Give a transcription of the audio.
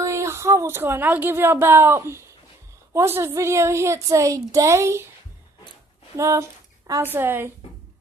Hobblescon. I'll give you about, once this video hits a day, no, I'll say